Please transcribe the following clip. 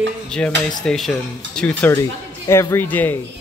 GMA station, 2:30 every day.